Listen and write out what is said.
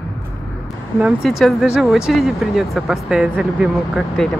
Нам сейчас даже в очереди придется постоять за любимым коктейлем.